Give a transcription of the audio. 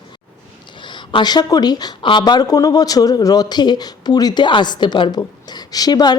আশা করি আবার কোনো বছর রথে পুরীতে আসতে পারবো। সেবার।